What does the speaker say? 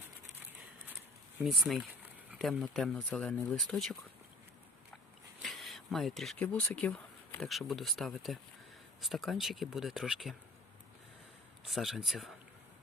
Міцний темно-темно-зелений листочок. Маю трішки вусиків, так що буду ставити стаканчики, буде трошки саджанців.